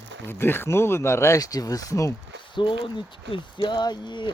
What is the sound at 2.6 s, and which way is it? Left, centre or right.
Speech, left.